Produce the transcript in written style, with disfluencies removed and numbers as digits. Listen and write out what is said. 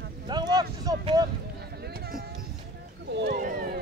Daar wachten ze op, hoor.